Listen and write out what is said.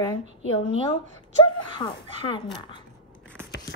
人有牛，真好看啊！